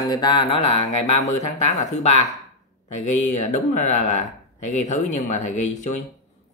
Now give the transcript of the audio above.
Người ta nói là ngày 30 tháng 8 là thứ ba, thầy ghi là đúng ra là thầy ghi thứ, nhưng mà thầy ghi số.